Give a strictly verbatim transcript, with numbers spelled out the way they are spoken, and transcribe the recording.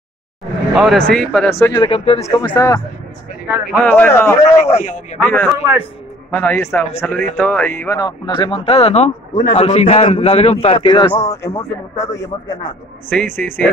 Ahora sí, para Sueño de Campeones, ¿cómo está? Muy bueno. Viva. Bueno, ahí está, un saludito y bueno, una remontada, ¿no? Una Al final, la verdad, un partidazo. Hemos, hemos remontado y hemos ganado. Sí, sí, sí.